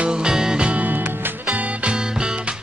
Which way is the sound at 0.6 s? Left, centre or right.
Right.